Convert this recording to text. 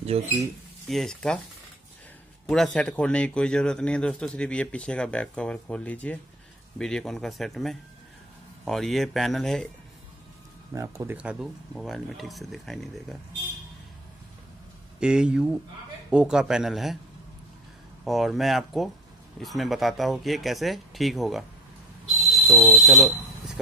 जो कि ये इसका पूरा सेट खोलने की कोई ज़रूरत नहीं है दोस्तों, सिर्फ ये पीछे का बैक कवर खोल लीजिए वीडियोकॉन का सेट में। और ये पैनल है, मैं आपको दिखा दूँ, मोबाइल में ठीक से दिखाई नहीं देगा, AUO का पैनल है। और मैं आपको इसमें बताता हूँ कि ये कैसे ठीक होगा। तो चलो इसका।